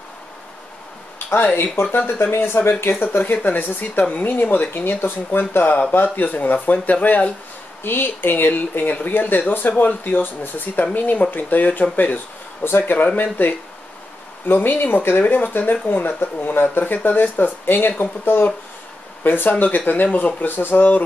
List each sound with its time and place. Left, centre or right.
1.6 s speech: left
2.3 s speech: left
5.5 s speech: left
7.8 s speech: left
12.6 s speech: left
19.6 s speech: left